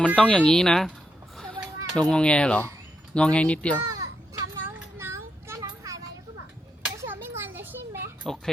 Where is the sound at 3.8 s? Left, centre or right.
Right.